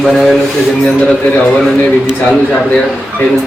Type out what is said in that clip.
બનાવેલો છે, જેમની અંદર અત્યારે હવન અને વિધિ ચાલુ છે. આપણે એ રૂમ.